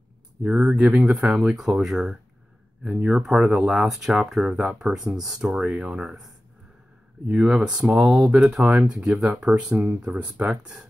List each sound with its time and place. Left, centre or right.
0.4 s speech: centre